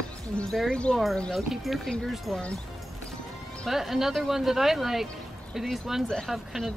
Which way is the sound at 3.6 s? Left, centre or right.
Centre.